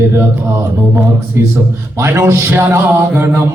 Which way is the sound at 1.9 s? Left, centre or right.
Right.